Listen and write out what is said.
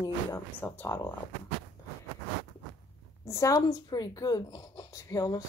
New self-titled album. This album's pretty good, to be honest.